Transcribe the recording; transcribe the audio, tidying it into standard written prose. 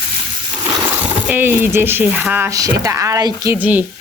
এই যে সে হাঁস, এটা 2.5 কেজি।